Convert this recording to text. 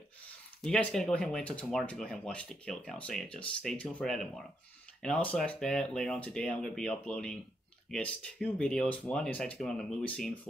You guys gotta go ahead and wait until tomorrow to go ahead and watch the kill count. So yeah, just stay tuned for that tomorrow. And also after that, later on today, I'm gonna be uploading, I guess, two videos. One is actually on the movie scene for